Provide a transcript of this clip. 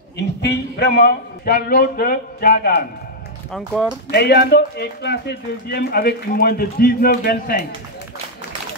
Une fille vraiment Diallo de Diagane. Encore. Ndeye Yando est classée deuxième avec une moyenne de 19,25.